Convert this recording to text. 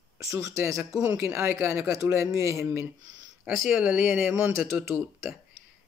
Suhteensa kuhunkin aikaan, joka tulee myöhemmin. Asialla lienee monta totuutta.